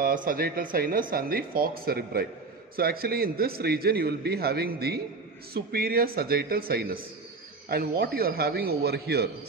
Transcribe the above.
Sagittal sinus and the falx cerebri. So actually in this region you will be having the superior sagittal sinus, and what you are having over here.